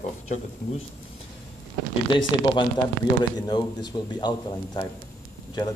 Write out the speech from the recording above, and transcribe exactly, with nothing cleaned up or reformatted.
Of chocolate mousse. If they say bovine type, we already know this will be alkaline type gelatin.